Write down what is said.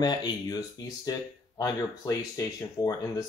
A USB stick on your PlayStation 4 in the